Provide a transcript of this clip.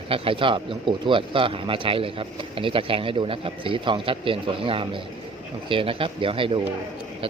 ถ้าใครชอบหลวงปู่ทวดก็หามาใช้เลยครับ อันนี้ตะแคงให้ดูนะครับ สีทองชัดเจนสวยงามเลย โอเคนะครับ เดี๋ยวให้ดู